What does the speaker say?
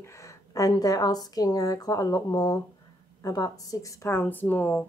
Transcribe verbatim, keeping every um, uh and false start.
And they're asking uh, quite a lot more, about six pounds more.